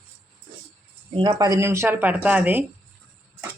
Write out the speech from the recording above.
ఇంకా 10 నిమిషాలు పడుతుంది.